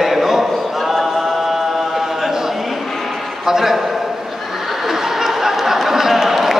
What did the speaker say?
ーの。外れ。